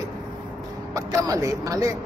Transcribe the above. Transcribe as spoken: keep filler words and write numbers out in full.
Pagka mali, mali.